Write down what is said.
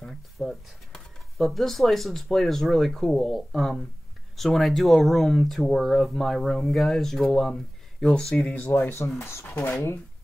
But this license plate is really cool. So when I do a room tour of my room, guys, you'll see these license plate.